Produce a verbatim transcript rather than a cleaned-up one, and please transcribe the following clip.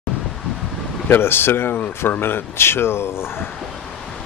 Gotta sit down for a minute and chill.